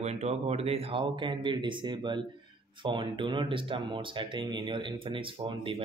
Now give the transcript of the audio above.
Going to talk about guys, how can we disable phone do not disturb mode setting in your Infinix phone device.